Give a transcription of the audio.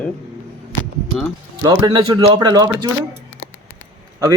లోపల చూడు, లోపల లోపల చూడు. అవి.